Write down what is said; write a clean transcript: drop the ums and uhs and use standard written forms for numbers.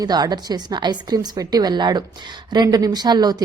మీద ఆర్డర్ చేసిన ice creams పెట్టి వెళ్ళాడు. 2 నిమిషాల్లో.